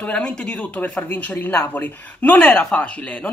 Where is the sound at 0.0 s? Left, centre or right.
Centre.